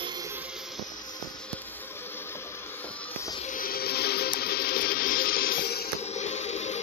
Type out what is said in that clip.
(no speech)